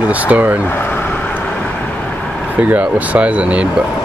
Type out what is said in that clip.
To the store and figure out what size I need, but.